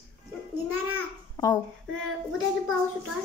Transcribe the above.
Динара, Ау. Вот эту паузу тоже.